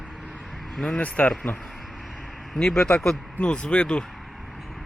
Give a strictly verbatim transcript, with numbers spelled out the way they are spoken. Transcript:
Ну, нестерпно. Ніби так от, ну, з виду.